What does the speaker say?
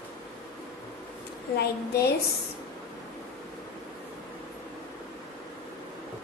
Like this.